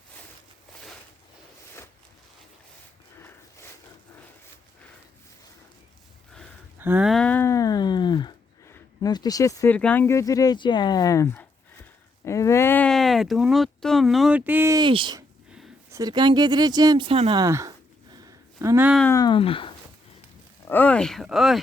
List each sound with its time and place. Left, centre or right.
6.7 s a sound: centre
15.9 s speech: centre
19.0 s speech: centre
20.7 s speech: centre